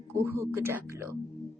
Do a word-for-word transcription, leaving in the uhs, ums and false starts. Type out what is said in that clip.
কুহক ডাকল।